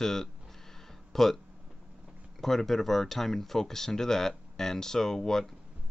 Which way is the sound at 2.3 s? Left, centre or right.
Centre.